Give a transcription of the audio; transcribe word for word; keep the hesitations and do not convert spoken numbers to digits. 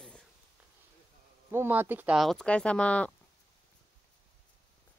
もう回ってきた。お疲れ様。